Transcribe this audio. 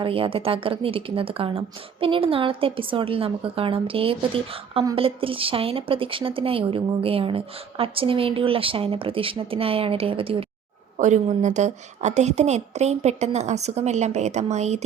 അറിയാതെ തകർന്നിരിക്കുന്നത് കാണാം. പിന്നീട് നാളത്തെ എപ്പിസോഡിൽ നമുക്ക് കാണാം, രേവതി അമ്പലത്തിൽ ശയനപ്രദക്ഷിണത്തിനായി ഒരുങ്ങുകയാണ്. അച്ഛന് വേണ്ടിയുള്ള ശയനപ്രദക്ഷിണത്തിനായാണ് രേവതി ഒരുങ്ങുന്നത്. അദ്ദേഹത്തിന് എത്രയും പെട്ടെന്ന് അസുഖമെല്ലാം ഭേദമായി.